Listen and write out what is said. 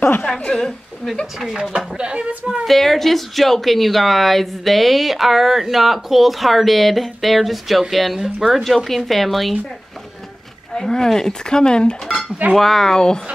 Time for the material to Hey, that's mine. They're just joking, you guys. They are not cold-hearted. They're just joking. We're a joking family. All right, it's coming. Wow.